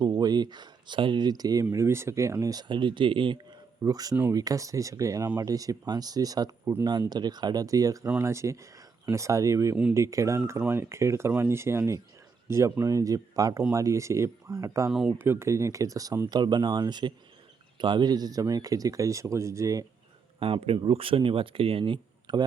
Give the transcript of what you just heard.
હોય એ સારી રીતે એ મેળવી શકે અને સારી રીતે એ વૃક્ષનો વિકાસ થઈ શકે એના માટે છે 5થી 7 ફૂટના અંતરે ખાડા તૈયાર કરવાના છે અને સારી એવી ઊંડી ખેડ કરવાની છે. અને જે આપણે જે પાટો મારીએ છીએ એ પાટાનો ઉપયોગ કરીને ખેતર સમતળ બનાવવાનું છે. તો આવી રીતે તમે ખેતી કરી શકો છો, જે આપણે વૃક્ષોની વાત કરીએ એની. હવે.